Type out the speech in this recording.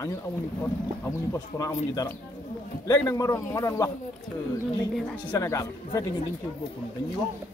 Ñun amuñu pot, amuñu poste courant, amuñu dara. Léegi nag ma doon wax ci Sénégal, bu fekkee ñun dañ cee bokkul, dañuy wax.